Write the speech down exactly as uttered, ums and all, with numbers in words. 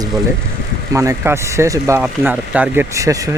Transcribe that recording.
বলে, মানে কাজ শেষ বা আপনার টার্গেট শেষ হয়ে।